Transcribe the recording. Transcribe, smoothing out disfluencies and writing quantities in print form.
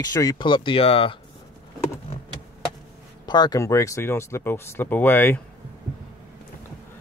Make sure you pull up the parking brake so you don't slip away.